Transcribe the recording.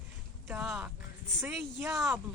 Так, це яблуко.